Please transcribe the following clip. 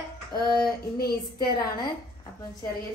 ഇന്ന് ഈസ്റ്റർ ആണ്. അപ്പം ചെറിയ